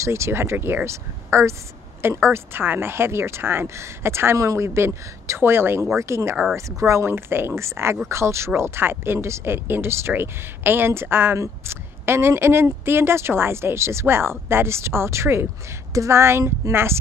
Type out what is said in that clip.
200 years. An earth time, a heavier time, a time when we've been toiling, working the earth, growing things, agricultural type industry, and in the industrialized age as well. That is all true. Divine masculine.